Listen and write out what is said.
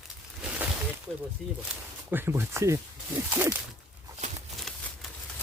เฮ็ดกล้วยบวชชีบ่ กล้วยบวชชี